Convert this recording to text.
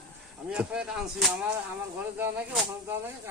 আমি একটা আনছি, আমার ঘরে দেওয়া নাকি ওখানে দেওয়া নাকি।